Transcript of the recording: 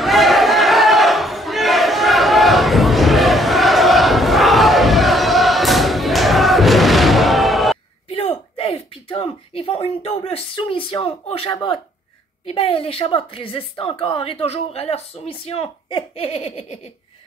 Puis là, Dave pis Tom, ils font une double soumission aux Chabot. Puis ben, les Chabot résistent encore et toujours à leur soumission.